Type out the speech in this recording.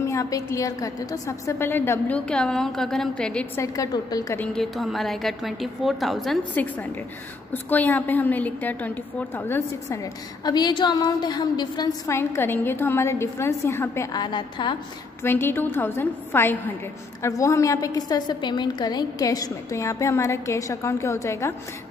हम यहाँ पे क्लियर करते हैं। तो सबसे पहले W के अमाउंट का अगर हम क्रेडिट साइड का टोटल करेंगे तो हमारा आएगा 24,600। उसको यहाँ पे हमने लिख दिया 24,600। अब ये जो अमाउंट है हम डिफरेंस फाइंड करेंगे तो हमारा डिफरेंस यहाँ पे आ रहा था 22,500 और वो हम यहाँ पे किस तरह से पेमेंट करें, कैश में। तो यहाँ पे हमारा कैश अकाउंट क्या हो जाएगा,